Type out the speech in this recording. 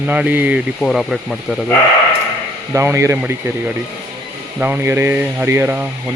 Honnali depot ಅವ್ರು operate ಮಾಡ್ತಾ ಇರೋದು. ದಾವಣಗೆರೆ ಮಡಿಕೇರಿ ಗಾಡಿ, ದಾವಣಗೆರೆ ಹರಿಹರ.